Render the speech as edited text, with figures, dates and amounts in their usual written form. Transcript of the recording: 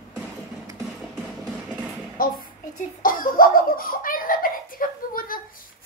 Off. It is I eliminated him with a.